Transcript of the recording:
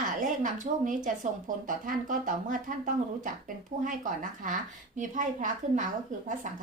เลขนำโชคนี้จะส่งผลต่อท่านก็ต่อเมื่อท่านต้องรู้จักเป็นผู้ให้ก่อนนะคะ มีไพ่พระขึ้นมาก็คือพระสังฆ